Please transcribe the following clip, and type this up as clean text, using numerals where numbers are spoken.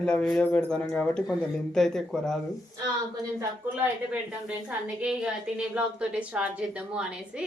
ఇలా వీడియో పెడతాను కాబట్టి కొంచెం లెంత్ అయితే ఎక్కువ రాదు. కొంచెం తక్కువలో అయితే పెడతాం ఫ్రెండ్స్. అందుకే ఇక తినే బ్లాగ్ తోటి స్టార్ట్ చేద్దాము అనేసి.